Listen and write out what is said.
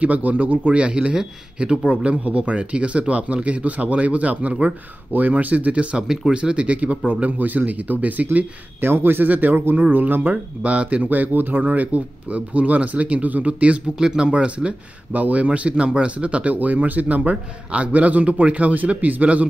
কিবা গণ্ডগোল কৰি আহিলেহে সেইটো প্ৰব্লেম হ'ব পাৰে, ঠিক আছে। তো আপোনালোকে সেইটো চাব লাগিব যে আপোনালোকৰ OMR চিট যেতিয়া ছাবমিট কৰিছিলে তেতিয়া কিবা প্ৰব্লেম হৈছিল নেকি। তো বেচিকেলি তেওঁ কৈছে যে তেওঁৰ কোনো ৰোল নাম্বাৰ বা তেনেকুৱা একো ধৰণৰ একো ভুল হোৱা নাছিলে, কিন্তু যোনটো test booklet number আছিলে বা OMR sheet number আছিলে, তাতে OMR sheet number আগবেলা যোনটো পৰীক্ষা হৈছিলে, পিছবেলা যোনটো।